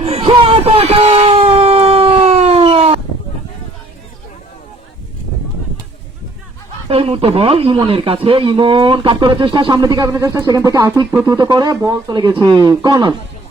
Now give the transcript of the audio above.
এই মুহূর্তে বল ইমনের কাছে, ইমন কাট করার চেষ্টা, সামনের দিকে আগানোর চেষ্টা, সেখান থেকে আকিক প্রতিহত করে বল চলে গেছে কর্নার।